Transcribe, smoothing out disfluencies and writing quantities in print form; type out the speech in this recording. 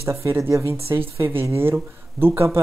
Sexta-feira, dia 26 de fevereiro, do Campeonato.